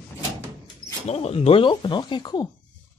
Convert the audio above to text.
No, door's open. Okay, cool.